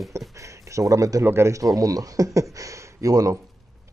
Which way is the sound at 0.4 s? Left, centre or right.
Right.